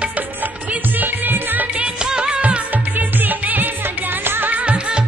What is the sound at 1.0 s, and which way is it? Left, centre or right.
Music, right.